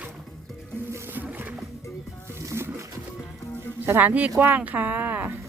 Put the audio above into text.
สถานที่กว้างค่ะ